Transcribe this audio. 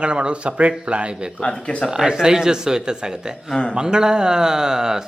ಮಂಗಳ ಮಾಡೋದು separate plan ಬೇಕು. ಅದಕ್ಕೆ separate. Sizes ವ್ಯತ್ಯಾಸ ಆಗುತ್ತೆ. ಮಂಗಳ.